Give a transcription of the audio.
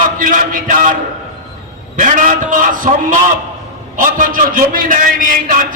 Kilometre বেড়া দেওয়া সম্ভব, অথচ জমি দেয়নি এই রাজ্যের।